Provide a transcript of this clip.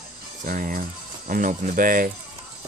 So yeah, I'm gonna open the bag.